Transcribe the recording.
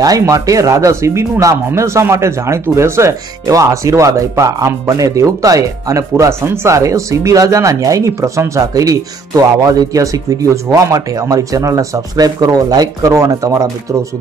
ન્યાય માટે રાજા શિબીનું નામ હંમેશા માટે જાણીતું રહેશે એવા આશીર્વાદ આપ્યા. આમ બંને દેવતાએ અને પૂરા સંસારે શિબી રાજાના ન્યાયની પ્રશંસા કરી. તો આવા જ ઐતિહાસિક વિડીયો જોવા માટે અમારી ચેનલને સબસ્ક્રાઇબ કરો, લાઇક કરો અને તમારા મિત્રો સુધી.